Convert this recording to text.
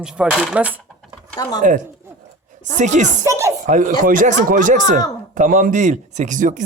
Hiç fark etmez. Tamam. Evet. 8. 8. Hayır, koyacaksın, koyacaksın. Tamam. Tamam değil. 8 yok ki.